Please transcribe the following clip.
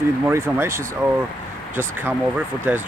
You need more information or just come over for test.